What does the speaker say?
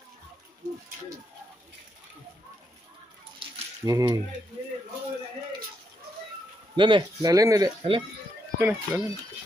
လၢန့ၣ် လဲၤလၢန့ၣ်, လဲၤလၢန့ၣ်, လဲၤလၢန့ၣ်.